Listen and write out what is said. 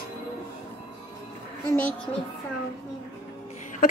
It makes me so weird.